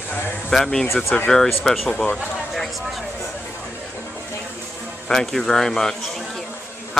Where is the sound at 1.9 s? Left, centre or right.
Centre.